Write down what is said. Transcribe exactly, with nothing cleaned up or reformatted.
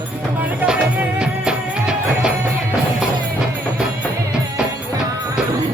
வருகவே.